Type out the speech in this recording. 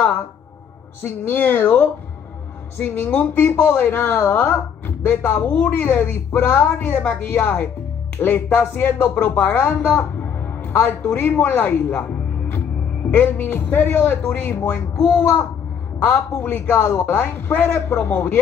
Sin miedo, sin ningún tipo de nada, de tabú, ni de disfraz, ni de maquillaje. Le está haciendo propaganda al turismo en la isla. El Ministerio de Turismo en Cuba ha publicado a Alain Pérez promoviendo.